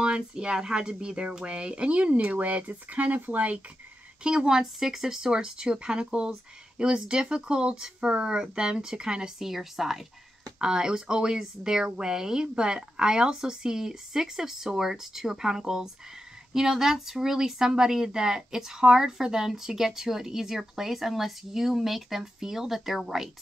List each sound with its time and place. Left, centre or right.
0.0 s speech: right
4.2 s speech: right
9.4 s a woman's voice: centre
10.6 s speech: centre